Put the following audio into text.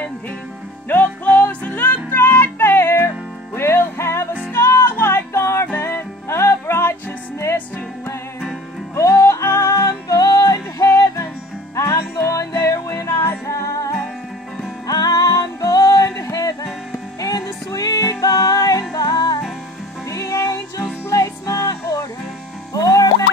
No clothes that look threadbare. We'll have a snow-white garment of righteousness to wear. Oh, I'm going to heaven. I'm going there when I die. I'm going to heaven in the sweet by and by. The angels place my order for